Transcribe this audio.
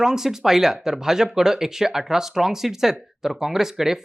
Strong seats पाहिल्या तर भाजपकडे 118 स्ट्रॉंग सीट्स आहेत, तर काँग्रेसकडे.